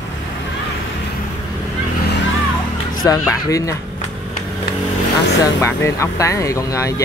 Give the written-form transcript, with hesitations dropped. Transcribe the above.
Sơn bạc rin nha. Đó, sơn bạc rin, ốc tán thì còn.